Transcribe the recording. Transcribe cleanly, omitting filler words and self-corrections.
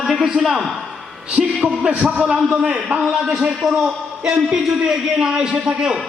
দেখেছিলাম শিক্ষকদের সকল আন্দোলনে বাংলাদেশের কোনো এমপি যদি এগিয়ে না এসে থাকেও।